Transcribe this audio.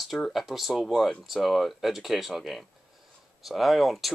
Episode 1, so educational game. So now I own 2.